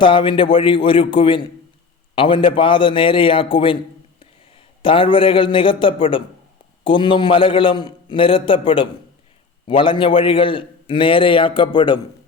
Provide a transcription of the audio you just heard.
കർത്താവിന്റെ വഴി ഒരുക്കുവിൻ, അവന്റെ പാത നേരെയാക്കുവിൻ. താഴ്വരകൾ നികത്തപ്പെടും, കുന്നും മലകളും നിരത്തപ്പെടും, വളഞ്ഞ വഴികൾ നേരെയാക്കപ്പെടും.